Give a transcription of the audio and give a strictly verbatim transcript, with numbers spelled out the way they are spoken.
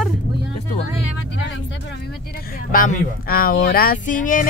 Ya estuvo. No le va a tirar a usted, pero a mí me tira que... Vamos, ahora sí viene.